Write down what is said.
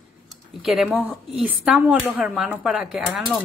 Y queremos, instamos a los hermanos para que hagan lo